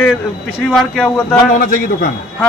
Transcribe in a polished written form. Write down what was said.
पिछली बार क्या हुआ था, बंद होना चाहिए दुकान। हाँ।